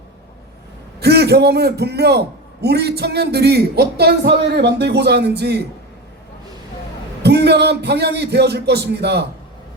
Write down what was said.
그 경험은 분명 우리 청년들이 어떤 사회를 만들고자 하는지 분명한 방향이 되어줄 것입니다.